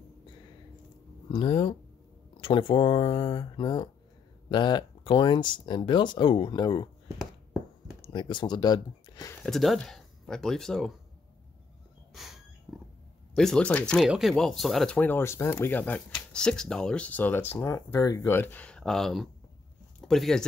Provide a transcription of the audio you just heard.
No. 24. No. That. Coins and bills. Oh, no. I think this one's a dud. It's a dud. I believe so. At least it looks like it's me. Okay, well, so out of $20 spent, we got back $6. So that's not very good. But if you guys